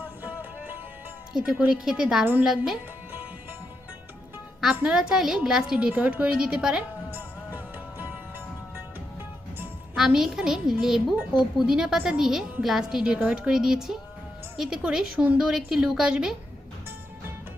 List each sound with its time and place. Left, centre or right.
0.0 s music: right
1.3 s a woman's voice: centre
4.7 s a woman's voice: right
4.9 s a woman's voice: centre
5.9 s a woman's voice: right
7.1 s music: right
9.9 s a woman's voice: centre